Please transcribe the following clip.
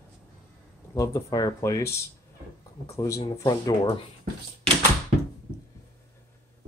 Love the fireplace. I'm closing the front door.